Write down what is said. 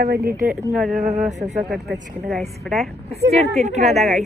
വേണ്ടിയിട്ട് ഇങ്ങനെ ഓരോരോ ഡ്രസ്സൊക്കെ എടുത്ത് വെച്ചിരിക്കുന്നത് ഗൈസ്. ഇവിടെ ഫസ്റ്റ് എടുത്തിരിക്കുന്നതാ ഗൈസ്.